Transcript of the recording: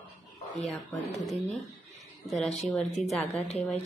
या पद्धतीने जराशी वरती जागा ठेवायची.